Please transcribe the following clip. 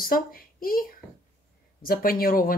И запанированный.